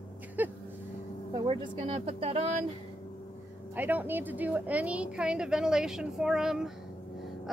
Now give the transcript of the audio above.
But we're just gonna put that on. I don't need to do any kind of ventilation for them.